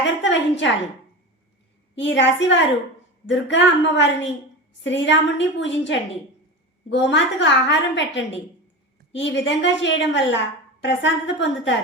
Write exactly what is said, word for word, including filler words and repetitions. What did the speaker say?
జాగ్రత్త వహించాలి. ఈ రాశివారు దుర్గా అమ్మవారిని, శ్రీరాముణ్ణి పూజించండి. గోమాతకు ఆహారం పెట్టండి. ఈ విధంగా చేయడం వల్ల ప్రశాంతత పొందుతారు.